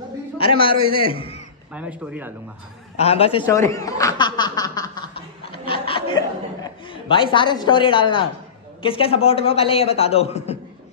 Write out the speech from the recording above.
अरे मारो इसे। भाई मैं स्टोरी डालूंगा। हाँ बस स्टोरी। भाई सारे स्टोरी डालना, किसके सपोर्ट में हो पहले ये बता दो।